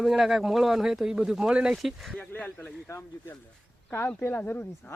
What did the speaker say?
બીંગણા કાંઈક મોળવાનું હોય તો એ બધું મોળી નાખી. કામ પેલા જરૂરી છે.